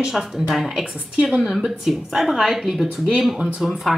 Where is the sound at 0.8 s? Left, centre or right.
Centre.